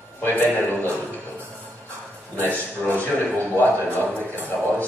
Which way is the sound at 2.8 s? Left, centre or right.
Left.